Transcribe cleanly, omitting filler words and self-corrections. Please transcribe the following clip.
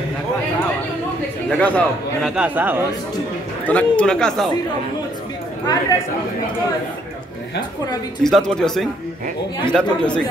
Tunakaa sawa. Tunakaa sawa. Tunakaa sawa. Is that what you're saying? Is that what you're saying?